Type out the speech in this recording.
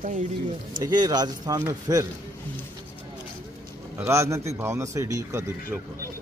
देखिए, राजस्थान में फिर राजनीतिक भावना से ईडी का दुरुपयोग हो रहा है।